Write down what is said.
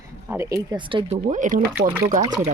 আর এই গাছটাই দেবো, এটা হলো পদ্ম গাছ। এটা।